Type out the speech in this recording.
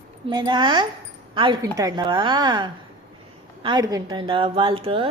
మీనా ఆడుకుంటాండవా? ఆడుకుంటాండవా బాల్తో?